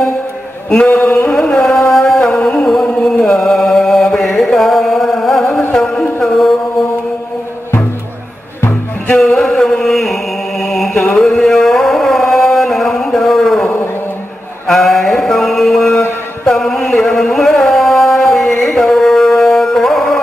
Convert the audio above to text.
Nước trong muôn bể cá sông sâu, chữ dung chữ hiếu nắm đâu, ai không tâm niệm vì đâu có.